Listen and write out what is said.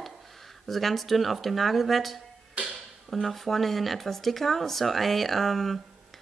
Also ganz dünn auf dem Nagelbett und nach vorne hin etwas dicker. So I